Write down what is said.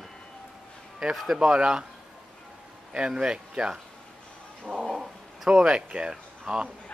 Efter bara en vecka. 2 veckor. Ja.